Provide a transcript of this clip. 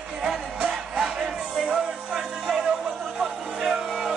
How did that happen? They heard us and they know what the fuck to do.